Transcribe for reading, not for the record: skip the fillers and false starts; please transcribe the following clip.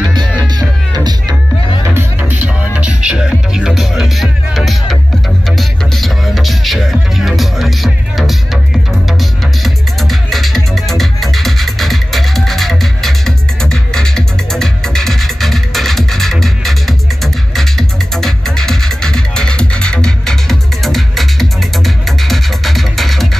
Your body. Time to check your body. Time to check your body.